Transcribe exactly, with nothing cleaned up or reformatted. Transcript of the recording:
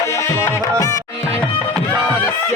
స్వాహ.